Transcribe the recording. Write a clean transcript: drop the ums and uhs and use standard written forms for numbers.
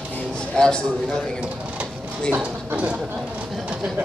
Means absolutely nothing in Cleveland.